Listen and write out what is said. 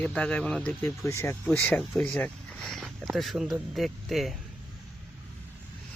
তাকাই মনে দেখি পুঁইশাক পুঁইশাক পুঁইশাক, এত সুন্দর দেখতে।